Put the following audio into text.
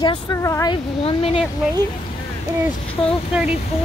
Just arrived 1 minute late. It is 12:34.